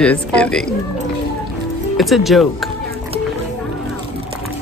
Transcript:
Just kidding. It's a joke.